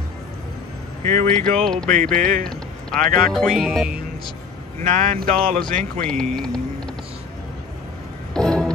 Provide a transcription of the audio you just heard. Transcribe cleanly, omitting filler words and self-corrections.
Here we go, baby. I got queens. $9 in queens.